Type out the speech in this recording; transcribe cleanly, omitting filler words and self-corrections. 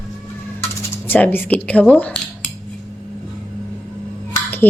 চা বিস্কিট খাবো। খেয়ে।